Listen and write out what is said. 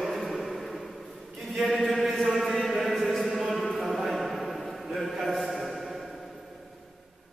Qui viennent te présenter leurs instruments de travail, leurs casques.